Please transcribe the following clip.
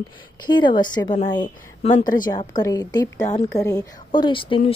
खीर अवश्य बनाए, मंत्र जाप करें, दीपदान करें और इस दिन।